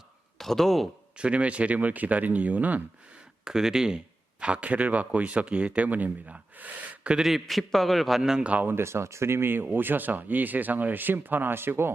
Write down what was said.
더더욱 주님의 재림을 기다린 이유는 그들이 박해를 받고 있었기 때문입니다. 그들이 핍박을 받는 가운데서 주님이 오셔서 이 세상을 심판하시고